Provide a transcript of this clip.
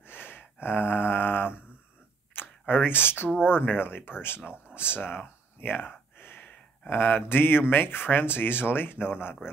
Are extraordinarily personal. So, yeah. Do you make friends easily? No, not really.